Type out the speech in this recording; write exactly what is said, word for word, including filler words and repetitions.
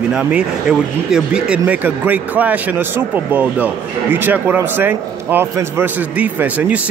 You know what I mean? It would it'd be it'd make a great clash in a Super Bowl though. You check what I'm saying? Offense versus defense. And you see.